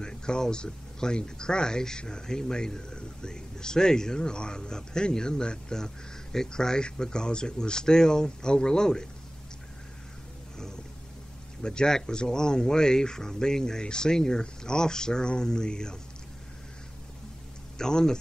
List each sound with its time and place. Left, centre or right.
0.0 s speech: centre
11.6 s speech: left
17.7 s speech: centre